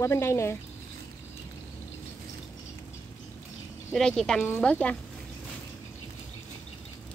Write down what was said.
Qua bên đây nè. Vô đây chị cầm bớt cho.